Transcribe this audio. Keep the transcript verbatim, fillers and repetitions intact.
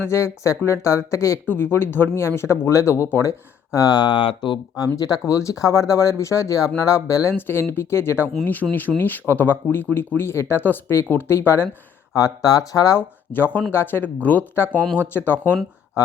যে স্যাকুলেন্ট তাদের থেকে একটু বিপরীত ধর্মী, আমি সেটা বলে দেবো পরে। তো আমি যেটা বলছি খাবার দাবারের বিষয়, যে আপনারা ব্যালেন্সড এনপিকে যেটা উনিশ উনিশ উনিশ অথবা কুড়ি কুড়ি কুড়ি, এটা তো স্প্রে করতেই পারেন। আর তাছাড়াও যখন গাছের গ্রোথটা কম হচ্ছে তখন।